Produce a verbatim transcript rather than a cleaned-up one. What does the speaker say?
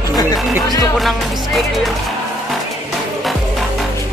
Gusto ko ng biscuit ngayon.